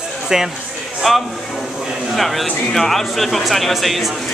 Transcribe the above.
Stan? Not really. No, I was really focused on USA's.